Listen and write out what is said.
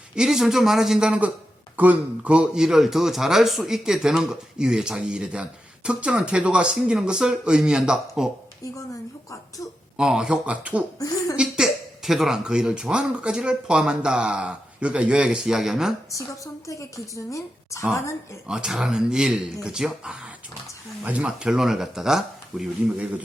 일이 점점 많아진다는 것, 그건 그 일을 더 잘할 수 있게 되는 것, 이후에 자기 일에 대한 특정한 태도가 생기는 것을 의미한다. 이거는 효과 2. 효과 2. 이때 태도란 그 일을 좋아하는 것까지를 포함한다. 여기까지 요약해서 이야기하면 직업 선택의 기준인 잘하는 일. 잘하는 일, 그죠? 아, 좋아. 마지막 결론을 갖다가 우리 리미가 읽어줘.